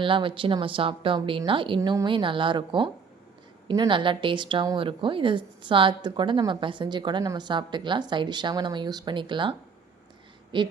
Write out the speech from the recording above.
எல்லாம் வச்சு நம்ம சாப்பிட்டோம் அப்படின்னா இன்னுமே நல்லாயிருக்கும். இன்னும் நல்லா டேஸ்ட்டாகவும் இருக்கும். இதை சாத்து கூட நம்ம பிசைஞ்சு கூட நம்ம சாப்பிட்டுக்கலாம். சைட் டிஷ்ஷாகவும் நம்ம யூஸ் பண்ணிக்கலாம்.